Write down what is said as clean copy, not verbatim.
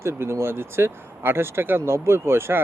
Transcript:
বিনিময়ে দিচ্ছে 28 টাকা 90 পয়সা।